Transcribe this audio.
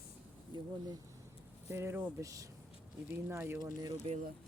Його не переробиш. І війна його не робила.